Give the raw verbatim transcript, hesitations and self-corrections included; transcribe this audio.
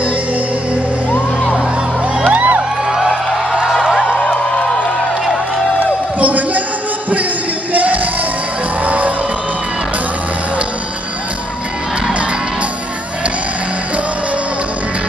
But when I'm a billionaire.